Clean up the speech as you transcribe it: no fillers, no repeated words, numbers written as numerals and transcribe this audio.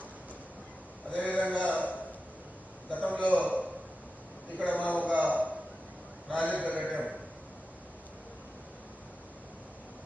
అదేవిధంగా గతంలో ఇక్కడ మనం ఒక ప్రాజెక్టు కట్టాం.